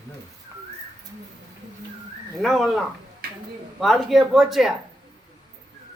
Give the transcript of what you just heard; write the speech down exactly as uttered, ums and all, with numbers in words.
என்ன பண்ணலாம்? வாழ்க்கையே போச்சு.